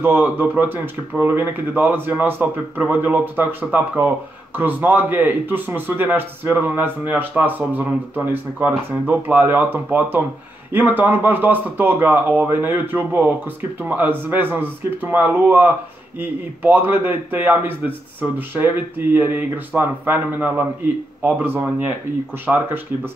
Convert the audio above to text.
Do protivničke polovine kad je dolazio, non stop je prevodio loptu tako što tapkao kroz noge i tu su mu sudije nešto svirali, ne znam ni ja šta, s obzirom da to nisu ni koraci ni dupla, ali o tom potom. Imate ono baš dosta toga, ovaj, na YouTube-u vezano za Skip to My Lou i pogledajte, ja mislim da ćete se oduševiti jer je igrač stvarno fenomenalan i obrazovan je i košarkaški i.